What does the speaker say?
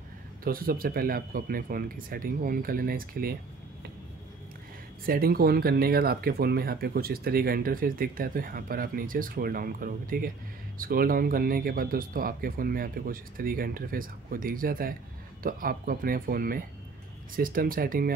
दोस्तों सबसे पहले आपको अपने फ़ोन की सेटिंग को ऑन कर लेना है। इसके लिए सेटिंग को ऑन करने के बाद आपके फ़ोन में यहाँ पे कुछ इस तरीके का इंटरफेस दिखता है। तो यहाँ पर आप नीचे स्क्रॉल डाउन करोगे, ठीक है। स्क्रॉल डाउन करने के बाद दोस्तों आपके फ़ोन में यहाँ पे कुछ इस तरीके का इंटरफेस आपको दिख जाता है। तो आपको अपने फ़ोन में सिस्टम सेटिंग में